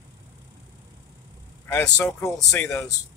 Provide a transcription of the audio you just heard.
That is so cool to see those.